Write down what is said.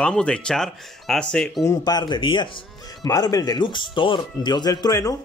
Acabamos de echar hace un par de días. Marvel Deluxe Thor, Dios del Trueno.